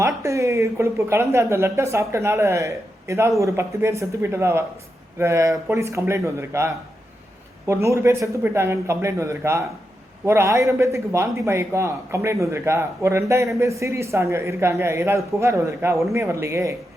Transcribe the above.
மாட்டு கொழுப்பு கலந்த அந்த லட்டை சாப்பிட்டனால ஏதாவது ஒரு 10 பேர் செத்து போயிட்டதா போலீஸ் கம்ப்ளைண்ட் வந்திருக்கா? ஒரு 100 பேர் செத்து போயிட்டாங்கன்னு கம்ப்ளைண்ட் வந்திருக்கா? ஒரு 1000 பேர்த்துக்கு வாந்தி மயக்கம் கம்ப்ளைண்ட் வந்திருக்கா? ஒரு 2000 பேர் சீரியஸ் இருக்காங்க ஏதாவது புகார் வந்திருக்கா? ஒன்றுமே வரலையே.